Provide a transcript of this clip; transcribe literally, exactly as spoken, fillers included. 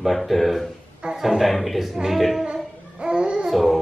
But uh, sometimes it is needed. So.